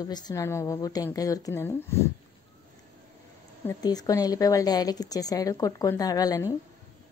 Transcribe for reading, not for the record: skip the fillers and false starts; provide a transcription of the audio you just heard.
చూపిస్తున్నాడు మా బాబు టెంకాయ దొరికిందని. ఇంకా తీసుకొని వెళ్ళిపోయి వాళ్ళ డాడీకి ఇచ్చేసాడు కొట్టుకొని తాగాలని.